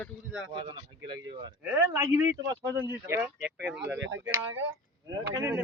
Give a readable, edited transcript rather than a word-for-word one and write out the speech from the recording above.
এ লাগিবেই তোমার ছয়জন জিনিস। এক টাকা দিবে।